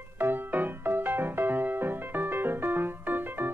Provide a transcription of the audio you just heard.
(no speech)